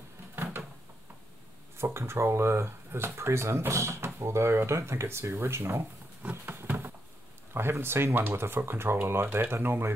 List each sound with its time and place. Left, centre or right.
0.4 s a sound: right
1.8 s speech: right
6.3 s patter: right
7.5 s speech: right